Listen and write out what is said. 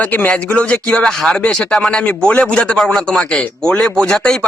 বাকি ম্যাচগুলো যে কিভাবে হারবে সেটা মানে আমি বলে বোঝাতে পারবো না তোমাকে, বলে বোঝাতেই।